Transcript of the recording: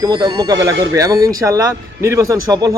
মোকাবেলা করবে এবং ইনশাআল্লাহ নির্বাচন সফল।